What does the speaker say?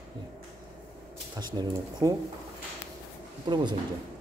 예. 다시 내려놓고 뿌려보세요, 이제.